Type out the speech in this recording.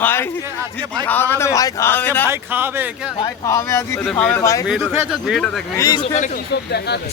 ভাই আজকে ভাই খাওয়াবে না, ভাই খাওয়াবে না। ভাই খাওয়াবে, ভাই খাওয়াবে আজকে। কি খাওয়াবে ভাই? দুধ খেয়েছো? মেয়েটা দেখ, মেয়েটা। ওখানে কি সব দেখাচ্ছে।